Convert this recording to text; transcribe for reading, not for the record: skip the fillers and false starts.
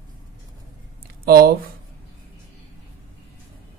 of.